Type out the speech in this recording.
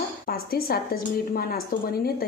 5થી 7 જ મિનિટમાં નાસ્તો બનીને.